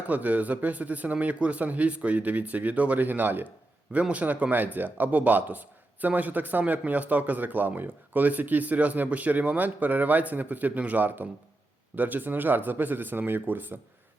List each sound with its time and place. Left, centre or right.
0.1 s speech: right